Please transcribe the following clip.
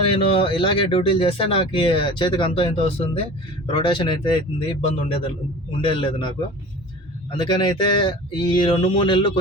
నేను ఇలాగే డ్యూటీలు చేస్తే నాకు చేతికి అంతో ఎంతో వస్తుంది, రొటేషన్ అయితే అవుతుంది, ఇబ్బంది ఉండేది లేదు నాకు. అందుకని అయితే ఈ 2-3 నెలలు.